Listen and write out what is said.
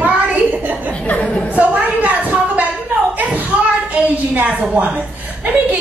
Party. So why you gotta talk about, you know, it's hard aging as a woman. Let me give